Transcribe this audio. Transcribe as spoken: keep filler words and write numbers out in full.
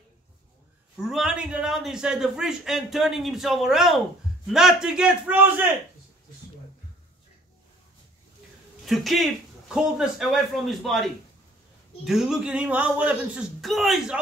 Running around inside the fridge and turning himself around, not to get frozen. To keep coldness away from his body. They look at him, how what happened? He says, "Guys, I